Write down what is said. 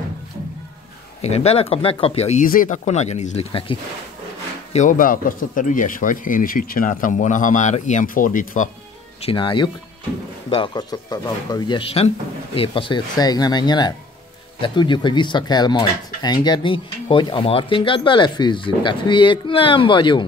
Igen, belekap, megkapja ízét, akkor nagyon ízlik neki. Jó, beakasztottad, ügyes vagy. Én is így csináltam volna, ha már ilyen fordítva csináljuk. Beakasztottad Anka ügyesen. Épp az, hogy a ceg ne menjen el. De tudjuk, hogy vissza kell majd engedni, hogy a martingát belefűzzük. Tehát hülyék nem vagyunk.